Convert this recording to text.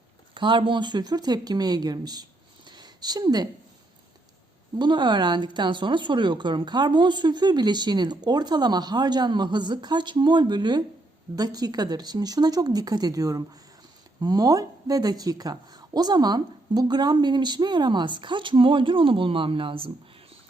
Karbon sülfür tepkimeye girmiş. Şimdi bunu öğrendikten sonra soruyu okuyorum. Karbon sülfür bileşiğinin ortalama harcanma hızı kaç mol bölü dakikadır? Şimdi şuna çok dikkat ediyorum. Mol ve dakika. O zaman bu gram benim işime yaramaz. Kaç moldür onu bulmam lazım.